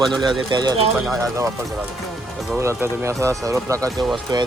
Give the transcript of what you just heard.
बनवले जाते त्याच्यासाठी पण याचा वापर केला जातो. तर बघू शकता तुम्ही, असं सर्व प्रकारच्या वस्तू आहेत.